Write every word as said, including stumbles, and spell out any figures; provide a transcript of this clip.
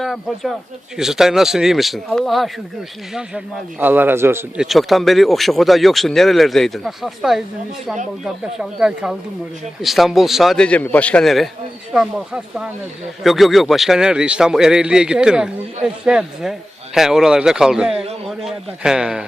Hoca. Yusuf dayı, nasılsın, iyi misin? Allah'a şükür, sizden sormalıyım. Allah razı olsun. E, çoktan beri Okşoko'da yoksun. Nerelerdeydin? Ben hastaydım İstanbul'da, beş altı ay kaldım oraya. İstanbul sadece mi? Başka nere? İstanbul hastanede. Yok yok yok, başka nerede? İstanbul Ereğli'ye gittin mi? Eğlendi, Sebze. He, oralarda kaldın. Ne, oraya da He.